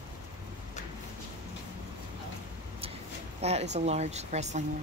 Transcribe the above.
That is a large wrestling ring.